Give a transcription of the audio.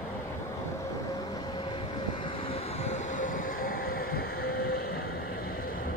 (no speech)